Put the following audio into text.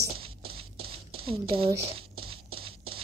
Of those.